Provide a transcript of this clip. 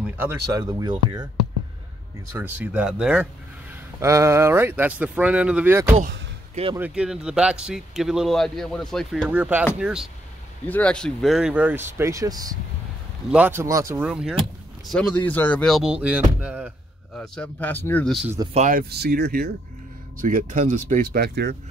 On the other side of the wheel here, you can sort of see that there. All right, that's the front end of the vehicle. Okay, I'm going to get into the back seat, give you a little idea of what it's like for your rear passengers. These are actually very, very spacious. Lots and lots of room here. Some of these are available in 7-passenger. This is the 5-seater here. So you got tons of space back there.